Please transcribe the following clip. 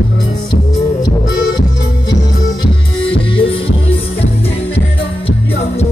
Razón. Si ellos buscan dinero, yo.